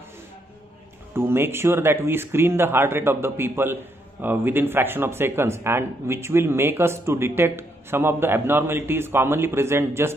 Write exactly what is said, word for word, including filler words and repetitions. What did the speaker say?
To make sure that we screen the heart rate of the people uh, within fraction of seconds, and which will make us to detect some of the abnormalities commonly present just.